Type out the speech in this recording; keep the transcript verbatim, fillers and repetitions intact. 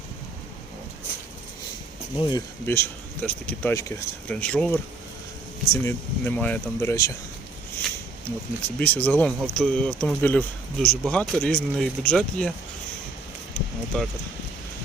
От. Ну і більш теж такі тачки Range Rover. Ціни немає там, до речі. От Mitsubishi. Загалом авто, автомобілів дуже багато, різний бюджет є. Отак от.